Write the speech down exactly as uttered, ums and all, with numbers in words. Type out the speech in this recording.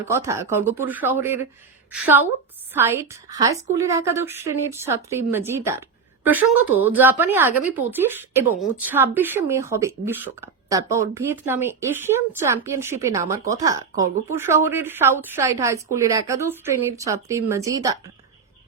কথা খড়গপুর শহরের south side high স্কুলের একাদশ শ্রেণীর ছাত্রী মজিদার। প্রসঙ্গত, জাপানে আগামী পঁচিশ এবং ছাব্বিশে মে হবে বিশ্বকাপ। তারপর ভিয়েতনামে এশিয়ান চ্যাম্পিয়নশিপে নামার কথা খড়গপুর শহরের south side high স্কুলের একাদশ শ্রেণীর ছাত্রী মজিদার।